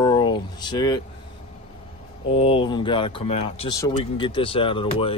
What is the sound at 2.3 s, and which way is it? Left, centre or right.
Speech, left.